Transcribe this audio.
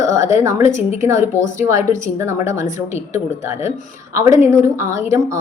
അതായത് നമ്മൾ ചിന്തിക്കുന്ന ഒരു പോസിറ്റീവായിട്ടൊരു ചിന്ത നമ്മുടെ മനസ്സിലോട്ട് ഇട്ട് കൊടുത്താൽ അവിടെ നിന്നൊരു 1000